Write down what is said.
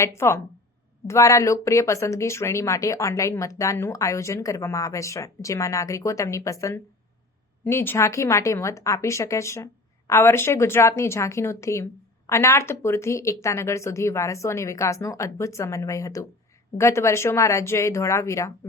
Platform દ્વારા લોકપ્રિય પસંદગી શ્રેણી માટે ઓનલાઈન મતદાનનું આયોજન કરવામાં આવે છે, જેમાં નાગરિકો તેમની પસંદની ઝાંખી માટે મત આપી શકે છે. આ વર્ષે ગુજરાતની ઝાંખીનું થીમ અનાર્થપુરથી એકતાનગર સુધી વારસો અને વિકાસનો અદ્ભુત સમન્વય હતું. ગત વર્ષોમાં રાજ્યએ ધોળાવીરા.